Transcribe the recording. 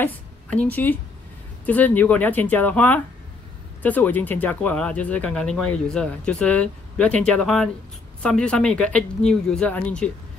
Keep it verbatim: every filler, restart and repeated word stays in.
按进去，就是如果你要添加的话，这是我已经添加过了啦，就是刚刚另外一个 user，就是如果要添加的话，上面上面有个 add new user，按进去。